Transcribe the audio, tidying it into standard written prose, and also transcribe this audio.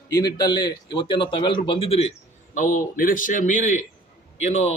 ಈ ನಿಟ್ಟಿನಲ್ಲಿ ಇವತ್ತೇನೋ ತಾವೆಲ್ಲರೂ ಬಂದಿದ್ದೀರಿ. ನಾವು ನಿರೀಕ್ಷೆ ಮೀರಿ ಏನು.